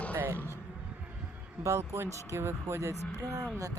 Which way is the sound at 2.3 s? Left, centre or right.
Right.